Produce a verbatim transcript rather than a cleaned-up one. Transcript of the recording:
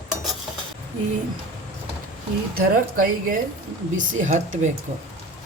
ಈ ಈ ಥರ ಕೈಗೆ ಬಿಸಿ ಹತ್ತಬೇಕು.